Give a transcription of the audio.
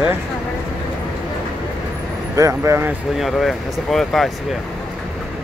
¿Eh? Vean, vean eso, señores, vean. Ese pobre taxi, vean.